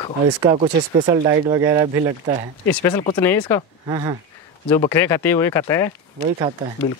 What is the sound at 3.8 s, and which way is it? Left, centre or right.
Speech, centre.